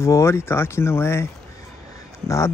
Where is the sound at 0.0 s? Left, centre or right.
Centre.